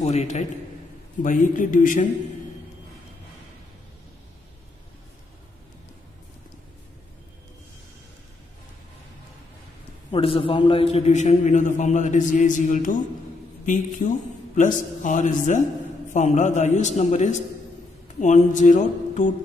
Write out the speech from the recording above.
48, right? By Euclid division, what is the formula Euclid division? We know the formula, that is A is equal to PQ plus R is the formula. The highest number is 1022.